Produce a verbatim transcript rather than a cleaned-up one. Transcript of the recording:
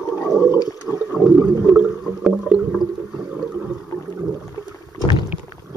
(no speech)